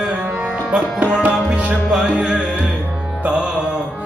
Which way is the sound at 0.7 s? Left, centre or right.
Centre.